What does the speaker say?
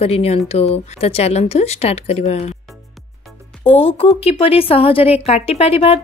କରିନିଅନ୍ତୁ। ତ ଚାଲନ୍ତୁ ଷ୍ଟାର୍ଟ କରିବା। ଓଉକୁ କିପରି ସହଜରେ କାଟିପାରିବା।